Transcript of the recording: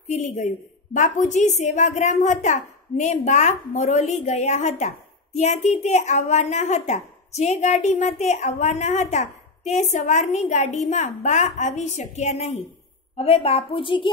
ખીલી ગયું. બાપુજી સેવાગ્રામ હતા ને બા મરોલી ગયા હતા. ત્યાંથી તે આવવાના હતા. જે ગાડીમાં તે આવવાના હતા તે સવારની ગાડીમાં બા આવી શક્યા નહીં. હવે બાપુજી ક્યાં?